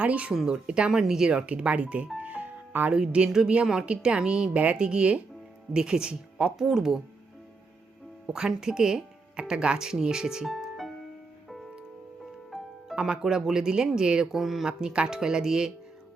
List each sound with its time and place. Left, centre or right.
0.0 s speech: right
2.1 s music: right
2.9 s speech: centre
8.3 s speech: centre
10.4 s music: centre
12.5 s music: centre
13.2 s speech: centre
14.3 s speech: centre
14.7 s speech: centre